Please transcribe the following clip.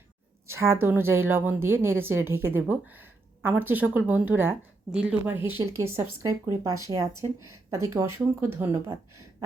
স্বাদ অনুযায়ী লবণ দিয়ে নেড়ে চেড়ে ঢেকে দেব। আমার যে সকল বন্ধুরা দিলরুবার হেসেলকে সাবস্ক্রাইব করে পাশে আছেন তাদেরকে অসংখ্য ধন্যবাদ।